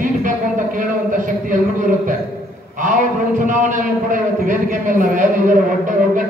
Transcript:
Seat ಬೇಕು ಅಂತ ಕೇಳುವಂತ ಶಕ್ತಿ ಎಲ್ರಿಗೂ ಇರುತ್ತೆ. ಆ ಒಂದು ಚುನಾವಣೆಯಲ್ಲಿ ಕೂಡ ಇವತ್ತು ವೇದಿಕೆ ಮೇಲೆ ನಾವು ಯಾರು ಇದರ ಒಗ್ಗಟ್ಟು.